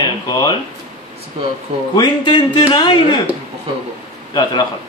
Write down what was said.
הכל. סופר הכל. Quintentinine! אני בוחר בו. לא, אתה לא יכול.